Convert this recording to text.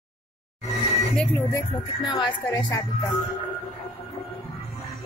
देख लो, देख लो कितना आवाज कर रहा है शादी का।